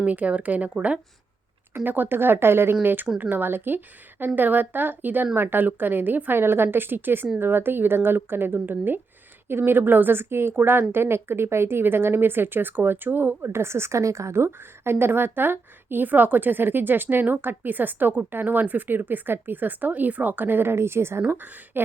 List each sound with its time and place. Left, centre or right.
0.0 s speech: right
1.7 s a woman's voice: right
2.8 s a woman's voice: right
13.4 s a woman's voice: right
21.4 s speech: right